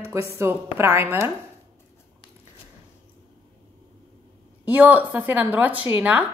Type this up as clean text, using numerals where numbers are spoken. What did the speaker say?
Questo primer. Io stasera andrò a cena.